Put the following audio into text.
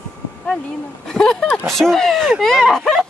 Алина. Все.